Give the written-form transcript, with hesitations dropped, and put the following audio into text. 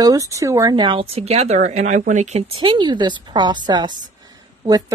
Those two are now together, and I want to continue this process with the